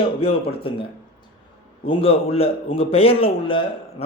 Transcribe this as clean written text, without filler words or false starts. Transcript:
உபயோகப்படுத்துங்க. உங்கள் பெயரில் உள்ள.